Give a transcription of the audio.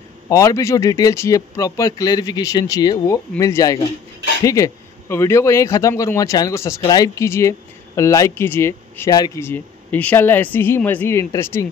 और भी जो डिटेल चाहिए, प्रॉपर क्लेरिफिकेशन चाहिए, वो मिल जाएगा। ठीक है, तो वीडियो को यहीं ख़त्म करूँगा। चैनल को सब्सक्राइब कीजिए, लाइक कीजिए, शेयर कीजिए। इंशाल्लाह ऐसी ही मज़ीद इंटरेस्टिंग।